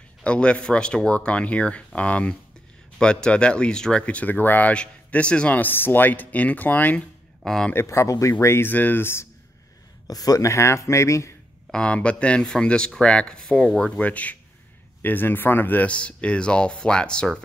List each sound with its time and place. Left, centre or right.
0.2 s speech: centre
7.4 s speech: centre
7.7 s speech: left
10.0 s speech: left
11.7 s speech: centre